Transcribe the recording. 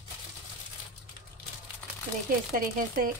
तो देखिए इस तरीके से।